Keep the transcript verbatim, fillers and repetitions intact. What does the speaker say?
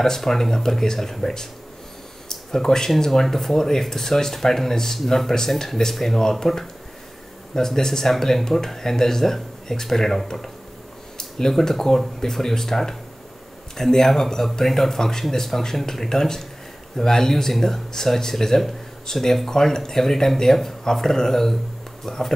Corresponding uppercase alphabets. For questions one to four, if the searched pattern is not present, display no output. Thus, this is sample input and this is the expected output. Look at the code before you start. And they have a, a printout function. This function returns the values in the search result. So they have called every time they have after uh, after.